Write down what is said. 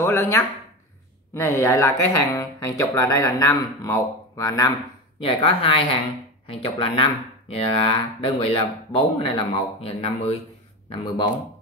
Số lớn nhất. Này vậy là cái hàng chục là đây là 5, 1 và 5. Như vậy có hai hàng chục là 5, vậy là đơn vị là 4, cái này là 1, vậy là 50, 54.